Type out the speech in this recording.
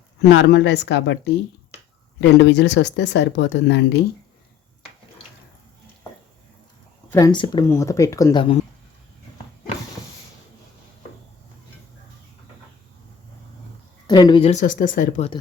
Normal rice కాబట్టి 2 whistles వస్తే సరిపోతుందండి. ఫ్రెండ్స్, ఇప్పుడు మూత పెట్టుకుందాము. 2 విజిల్స్ వస్తే సరిపోతుంది.